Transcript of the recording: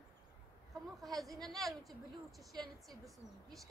خب ما هزینه نداریم چه بلو چه شن چه بسونیم. هیچ.